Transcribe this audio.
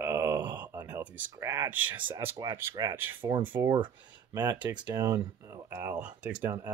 Oh, unhealthy scratch. Sasquatch scratch. 4-4. Matt takes down, Al takes down.